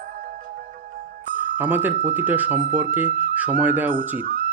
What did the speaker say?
আমাদের প্রতিটা সম্পর্কে সময় দেওয়া উচিত।